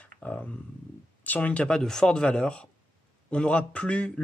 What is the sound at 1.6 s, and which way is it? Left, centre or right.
Speech, centre.